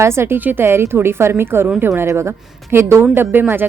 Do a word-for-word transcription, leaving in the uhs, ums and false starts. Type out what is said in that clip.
साठीची तयारी थोडीफार मी करून ठेवणार आहे. बघा, हे दोन डबे माझ्या.